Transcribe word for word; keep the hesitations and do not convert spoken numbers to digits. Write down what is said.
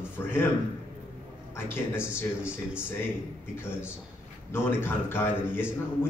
For him, I can't necessarily say the same because knowing the kind of guy that he is, and I, we